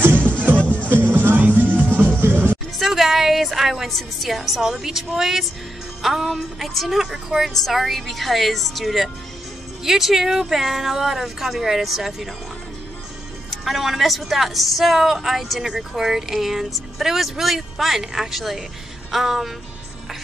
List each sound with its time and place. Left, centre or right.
0.0 s music: right
2.8 s a woman's voice: centre
13.5 s speech: centre